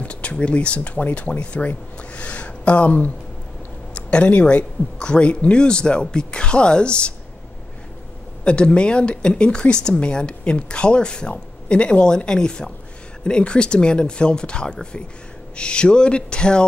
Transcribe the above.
To release in 2023. At any rate, great news though, because an increased demand in color film, in any film, an increased demand in film photography should tell